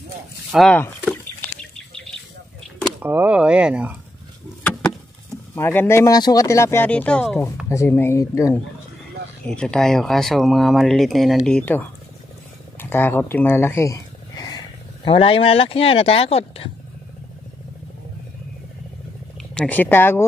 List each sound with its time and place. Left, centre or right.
0.5 s speech: centre
1.6 s bird flight: centre
2.8 s speech: centre
5.5 s speech: centre
12.7 s a sound: centre
15.0 s speech: left
19.5 s speech: centre